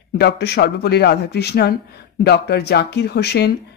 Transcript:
Doctor Sarvepalli Radhakrishnan, doctor Zakir Hossain,